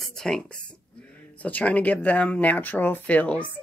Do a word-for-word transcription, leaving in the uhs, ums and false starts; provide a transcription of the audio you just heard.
Tanks. So trying to give them natural fills.